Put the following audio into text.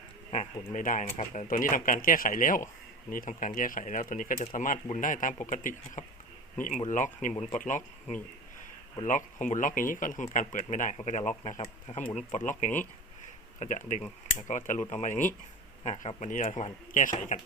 หมุนไม่ได้นะครับแต่ตัวนี้ทำการแก้ไขแล้วอันนี้ทำการแก้ไขแล้วตัวนี้ก็จะสามารถหมุนได้ตามปกตินะครับ นี่หมุนล็อกนี่หมุนปลดล็อกนี่ หมุนล็อกพอหมุนล็อกอย่างนี้ก็ทำการเปิดไม่ได้เขาก็จะล็อกนะครับถ้าหมุนปลดล็อกอย่างนี้ ก็จะดึงแล้วก็จะหลุดออกมาอย่างนี้ครับวันนี้เราทำการแก้ไขกัน